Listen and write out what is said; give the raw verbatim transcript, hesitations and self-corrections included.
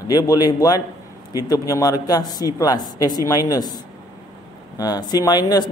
Dia boleh buat kita punya markah C plus, eh C minus. Ha, C minus.